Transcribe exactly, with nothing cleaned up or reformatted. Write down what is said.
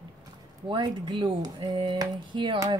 White glue. Uh, here I